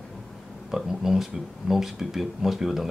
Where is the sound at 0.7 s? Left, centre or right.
Centre.